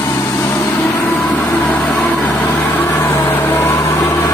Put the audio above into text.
(no speech)